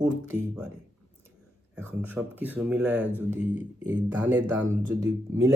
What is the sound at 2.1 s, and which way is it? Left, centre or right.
Speech, centre.